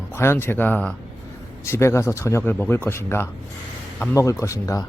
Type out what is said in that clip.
과연 제가 집에 가서 저녁을 먹을 것인가 안 먹을 것인가.